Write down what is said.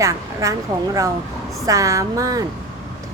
จากร้านของเราสามารถ